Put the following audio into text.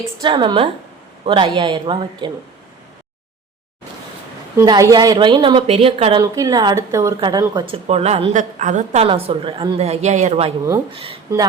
Extra நம்ம ஒரு 5000 ரூபா வைக்கணும். இந்த 5000 ரூபாயும் நம்ம பெரிய கடனுக்கு இல்லை அடுத்த ஒரு கடனுக்கு வச்சுருப்போம்ல, அதைத்தான் நான் சொல்கிறேன். அந்த 5000 ரூபாயும் இந்த